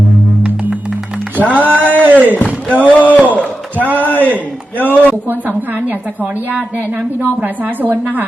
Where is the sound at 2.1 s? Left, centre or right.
Right.